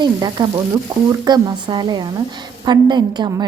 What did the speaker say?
ഉണ്ടാക്കാൻ പോകുന്നത് കൂർക്ക മസാലയാണ്. പണ്ട് എനിക്ക് അമ്മ